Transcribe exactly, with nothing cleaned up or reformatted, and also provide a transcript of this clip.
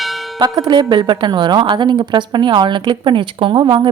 பக்கத்துலேயே bell button வரும், அதை நீங்கள் ப்ரெஸ் பண்ணி ஆல்னு கிளிக் பண்ணி வச்சுக்கோங்க. வாங்க.